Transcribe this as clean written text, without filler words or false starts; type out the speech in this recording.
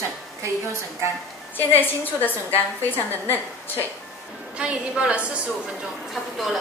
可以用笋干。现在新出的笋干非常的嫩脆。汤已经煲了45分钟，差不多了。